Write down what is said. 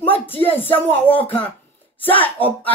Moatie nsɛm a wɔreka sɛ.